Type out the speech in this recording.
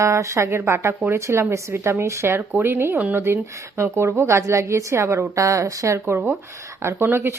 শাকের বাটা করেছিলাম, রেসিপিটা আমি শেয়ার করিনি, অন্যদিন করব। গাছ লাগিয়েছি, আবার ওটা শেয়ার করব। আর কোনো কিছু।